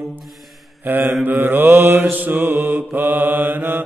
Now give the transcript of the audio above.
Εμπρός σου.